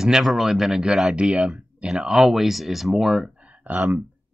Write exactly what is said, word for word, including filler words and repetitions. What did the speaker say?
Never really been a good idea, and it always is more um,